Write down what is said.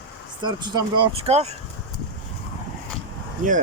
Starczy tam do oczka? Nie.